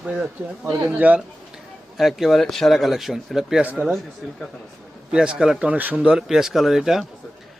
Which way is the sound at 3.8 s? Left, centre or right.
Right.